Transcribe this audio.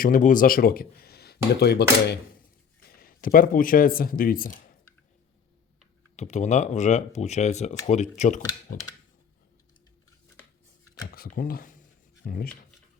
Що вони були заширокі для тої батареї. Тепер, виходить, дивіться. Тобто вона вже, виходить, входить чітко. От. Так, секунду. Бачите?